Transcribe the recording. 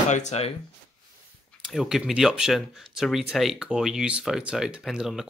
photo, it will give me the option to retake or use photo depending on the